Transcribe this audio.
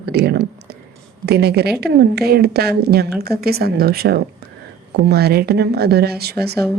പൊതിയണം. ദിനകരേട്ടൻ മുൻകൈ എടുത്താൽ ഞങ്ങൾക്കൊക്കെ സന്തോഷമാവും. കുമാരേട്ടനും അതൊരാശ്വാസമാവും.